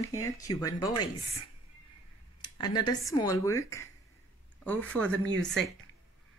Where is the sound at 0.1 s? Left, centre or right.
Centre.